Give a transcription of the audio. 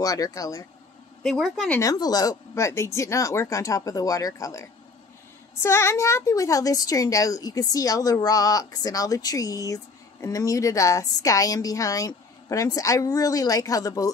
Watercolor. They work on an envelope, but they did not work on top of the watercolor. So I'm happy with how this turned out. You can see all the rocks and all the trees and the muted sky in behind. But I really like how the boat